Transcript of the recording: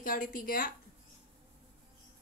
Kali 3.